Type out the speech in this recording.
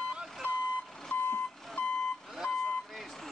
Verso Cristo.